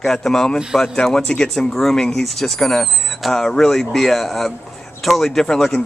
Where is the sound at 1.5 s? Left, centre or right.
Centre.